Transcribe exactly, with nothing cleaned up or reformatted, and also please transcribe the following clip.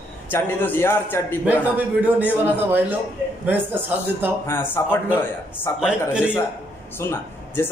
चड्डी दोस्त यार, चड्डी। मैं कभी वीडियो नहीं बनाता भाई लोग, मैं इसका साथ देता हूँ। हाँ, सपोर्ट करो यार, सपोर्ट करो। जैसा सुनना। जैसा।